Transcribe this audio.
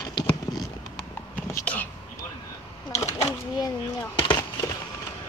이렇게. 그다음에 이 위에는요.